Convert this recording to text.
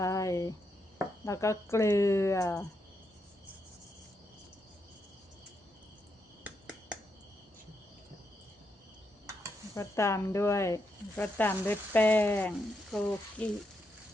แล้วก็เกลือ ก็ตามด้วยแป้งโกกิ